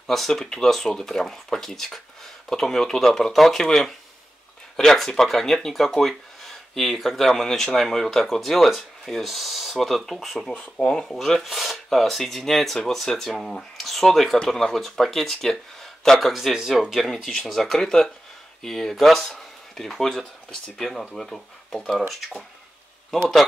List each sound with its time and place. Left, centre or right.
0.0 s speech: centre
10.5 s speech: left
10.9 s speech: centre
11.1 s speech: centre